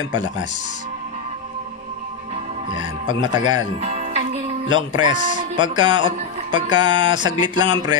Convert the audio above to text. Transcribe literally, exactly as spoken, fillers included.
Palakas. Yan. Pag matagal. Long press. Pagka, pagka saglit lang ang press,